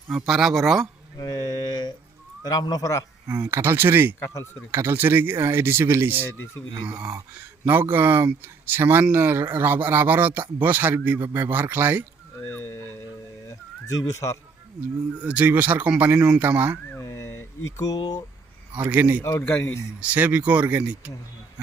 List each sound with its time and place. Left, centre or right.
0.1 s speech: centre
1.2 s a sound: left
2.4 s speech: left
3.2 s speech: right
7.7 s speech: right
12.5 s speech: left
13.5 s a sound: left
15.2 s speech: centre
17.0 s a sound: left
17.7 s speech: left
18.8 s speech: right
19.2 s speech: left
20.0 s speech: centre